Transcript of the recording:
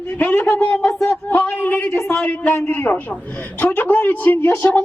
Hedefe konması failleri cesaretlendiriyor. Çocuklar için yaşamın